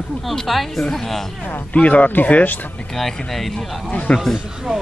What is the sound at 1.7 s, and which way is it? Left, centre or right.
Speech, left.